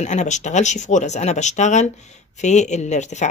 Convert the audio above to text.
أنا بشتغلش في غرز، أنا بشتغل في الارتفاع.